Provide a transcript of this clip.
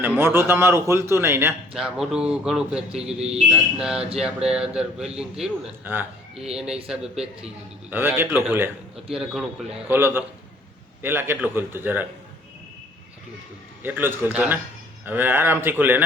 અને મોઢું તમારું ખુલતું નહીં ને? હા, મોઢું ઘણું પેક થઈ ગયું હતું. એ રાતના જે આપણે અંદર વેલ્ડિંગ કર્યું ને, એ એના હિસાબે પેક થઈ ગયું હતું. હવે કેટલું ખુલે? અત્યારે ઘણું ખુલે. ખોલો તો. પેલા કેટલું ખુલતું જરાક? આટલું જ ખુલતું. એટલું જ ખુલતું ને? હવે આરામથી ખુલે ને?